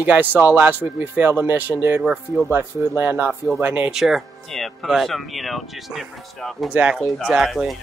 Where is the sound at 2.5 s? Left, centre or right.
Right.